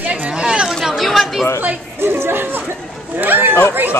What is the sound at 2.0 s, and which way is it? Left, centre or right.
Chatter, right.